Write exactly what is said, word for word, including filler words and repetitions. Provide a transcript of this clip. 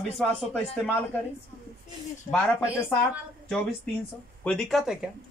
विश्वास हो तो इस्तेमाल करें। बारह पचास साठ, चौबीस तीन सौ, कोई दिक्कत है क्या?